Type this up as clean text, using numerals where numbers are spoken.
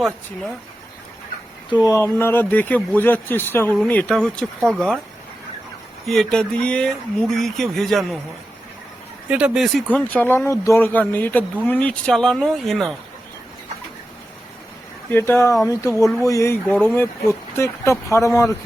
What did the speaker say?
পাচ্ছি না, তো আপনারা দেখে বোঝার চেষ্টা করুন। এটা হচ্ছে ফগার, এটা দিয়ে মুরগিকে ভেজানো হয়। এটা বেশিক্ষণ চালানোর দরকার নেই, এটা 2 মিনিট চালানো এনা। এটা আমি তো বলবো এই গরমে প্রত্যেকটা ফার্মারকে।